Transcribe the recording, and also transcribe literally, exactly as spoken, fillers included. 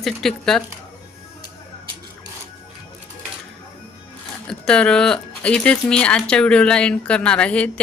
टिकतात. तर इथेच मी आजच्या व्हिडिओला एंड करणार आहे.